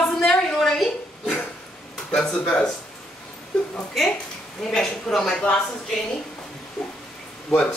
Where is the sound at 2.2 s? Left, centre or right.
Left.